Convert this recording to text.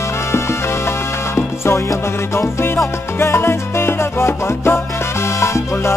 Soy un negrito fino que les tira el guaguancó. Con la